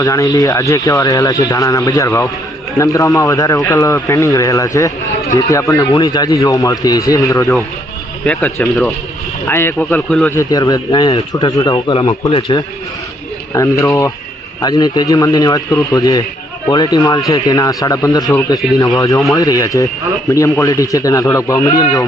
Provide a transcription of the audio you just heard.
જાણી લઈએ આજે કેવા રહેલા છે ધાણાના બજાર ભાવ. અને મિત્રો, આમાં વધારે વકલ પેન્ડિંગ રહેલા છે, જેથી આપણને ગુણી જાજી જોવા મળતી છે. મિત્રો, જો પેક જ છે. મિત્રો, અહીંયા એક વકલ ખુલ્લો છે, ત્યારબાદ અહીંયા છૂટા છૂટા વકલ આમાં ખુલે છે. અને મિત્રો, આજની તેજી મંદીની વાત કરું તો જે ક્વોલિટી માલ છે તેના 1550 રૂપિયા સુધીના ભાવ જોવા મળી રહ્યા છે. મીડિયમ ક્વોલિટી છે તેના થોડાક ભાવ મીડિયમ જોવા.